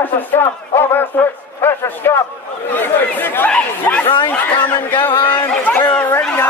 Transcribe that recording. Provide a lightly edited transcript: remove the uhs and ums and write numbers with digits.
Fascist scum of our streets, fascist scum. Train's coming, go home. We're already home.